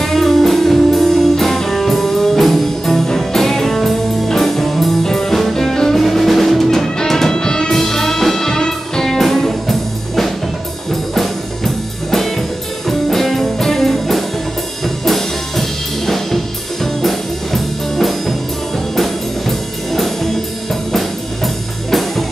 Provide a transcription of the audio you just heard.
(no speech)